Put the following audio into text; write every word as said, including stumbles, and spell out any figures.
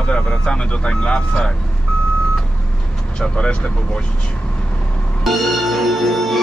Dobra, wracamy do timelapsa. Trzeba to resztę powozić.